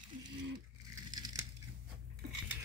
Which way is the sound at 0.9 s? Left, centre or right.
Centre.